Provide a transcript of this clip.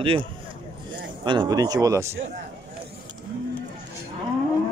Mana birinchi bolasi.